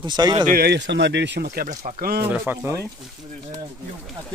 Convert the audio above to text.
Com isso aí, né? Madeira aí, essa madeira chama quebra-facão. Quebra-facão. É, aqui.